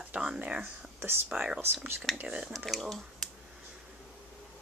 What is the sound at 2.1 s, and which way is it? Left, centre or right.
Speech, centre.